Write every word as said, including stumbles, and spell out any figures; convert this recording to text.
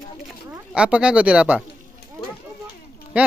आपा कहाँ गयो तेरो आपा? कहाँ?